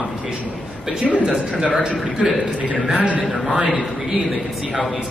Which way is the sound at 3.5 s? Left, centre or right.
Right.